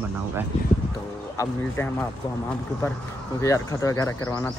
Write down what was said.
बना हुआ है। तो अब मिलते हैं हम आपको हमाम के ऊपर, क्योंकि यार ख़त वगैरह करवाना था।